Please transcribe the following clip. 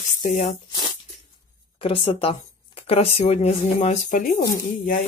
Стоят. Красота. Как раз сегодня занимаюсь поливом, и я